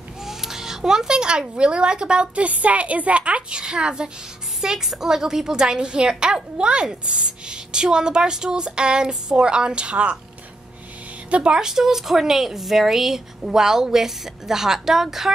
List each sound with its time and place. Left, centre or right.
0.2 s a woman's voice: centre
11.2 s a woman's voice: right
11.6 s a woman's voice: centre